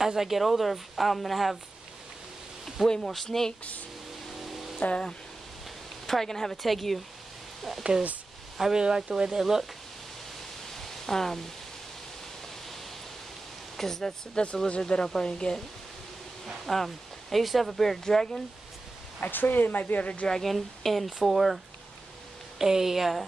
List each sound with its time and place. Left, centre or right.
0.0 s speech: centre
3.0 s speech: centre
4.3 s music: centre
4.7 s speech: left
6.0 s speech: centre
8.7 s speech: centre
10.8 s pink noise: centre
13.7 s speech: centre
14.3 s speech: left
14.8 s speech: centre
16.6 s speech: centre
19.2 s speech: left
20.4 s speech: centre
22.6 s speech: centre